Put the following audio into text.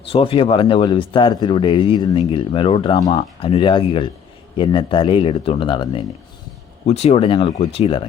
Sophia പറഞ്ഞ പോലെ വിസ്താരത്തിലൂടെ എഴുതിയിരുന്നെങ്കിൽ melodrama അനുരാഗികൾ എന്നെ തലയിലെടുത്തുകൊണ്ട് നടന്നേനെ. ഉച്ചയോടെ ഞങ്ങൾ കൊച്ചിയിലിറങ്ങി.